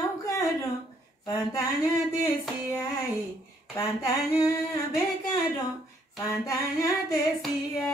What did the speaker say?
Aw k'a dɔn fantanya tɛ siya ye, fantanya bɛɛ k'a dɔn fantanya tɛ siya.